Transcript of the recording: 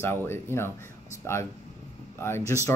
I just started.